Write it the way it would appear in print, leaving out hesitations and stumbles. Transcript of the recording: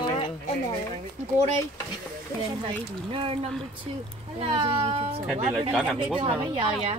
Cô đi. Nerd number two. Hello. Candy là cỡ nào cũng quốc Mấy giờ vậy?